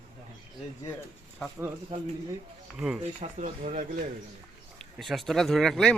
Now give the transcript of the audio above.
এই যে স্বাস্থ্য হচ্ছে খালি নিলেই এই স্বাস্থ্যটা ধরে রাখলে হয়ে যাবে। এই স্বাস্থ্যটা ধরে রাখলেই।